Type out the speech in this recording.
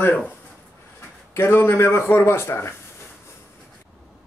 Que es donde mejor va a estar.